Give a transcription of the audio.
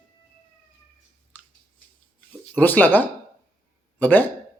रुसला का बाब्या?